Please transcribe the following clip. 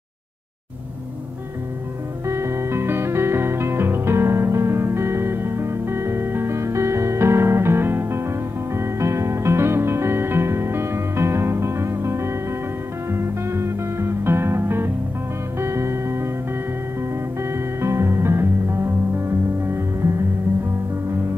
(no speech)